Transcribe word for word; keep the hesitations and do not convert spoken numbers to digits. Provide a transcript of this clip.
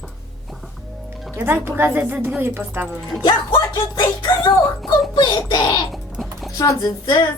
Я дай показати, де другий поставив. Я хочу цей круг купити! Що це? Це.